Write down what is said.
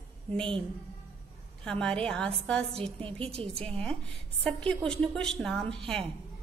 name. हमारे आसपास जितनी भी चीजें हैं सबके कुछ न कुछ नाम हैं।